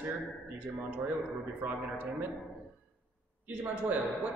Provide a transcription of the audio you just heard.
Here, DJ Montoya with RubyFrog Entertainment. DJ Montoya, what